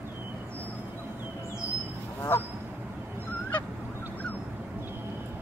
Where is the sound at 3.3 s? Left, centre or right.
Left.